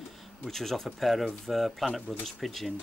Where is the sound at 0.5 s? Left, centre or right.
Centre.